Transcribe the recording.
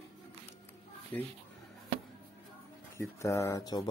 Oke, kita coba.